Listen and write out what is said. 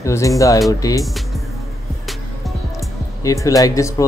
using the IoT. If you like this